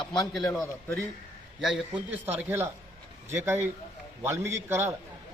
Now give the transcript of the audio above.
अपमान केलेला होता. तरी या 29 तारखेला जे काही वाल्मिकी कराड.